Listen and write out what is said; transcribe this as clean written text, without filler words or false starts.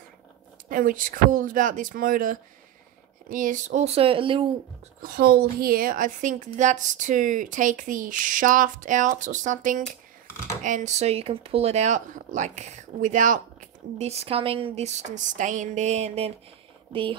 And which is cool about this motor is also a little hole here. I think that's to take the shaft out or something, and so you can pull it out like without this coming. This can stay in there, and then the